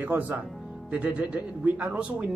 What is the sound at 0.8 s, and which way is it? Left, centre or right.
Speech, right.